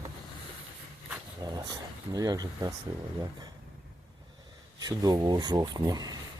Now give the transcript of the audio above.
Зараз. Ну як же красиво, як чудово у жовтні.